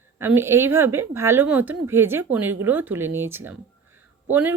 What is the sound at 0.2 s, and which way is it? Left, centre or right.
Speech, centre.